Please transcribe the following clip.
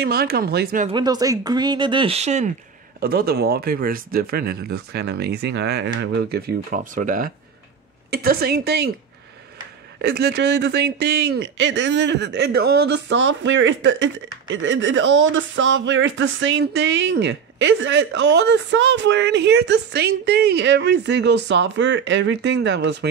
Minecon placement Windows 8 Green Edition. Although the wallpaper is different and it looks kind of amazing, I will give you props for that. It's the same thing. It's literally the same thing. All the software is all the software is the same thing. It's all the software, and here's the same thing. Every single software, everything that was